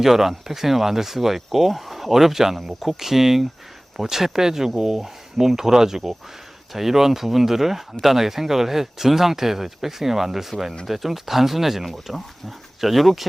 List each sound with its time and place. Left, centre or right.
0.0 s speech: centre